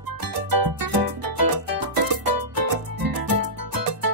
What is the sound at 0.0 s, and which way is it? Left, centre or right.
Music, right.